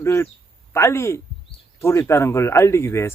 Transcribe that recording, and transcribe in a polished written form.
빨리 돌렸다는 걸 알리기 위해서.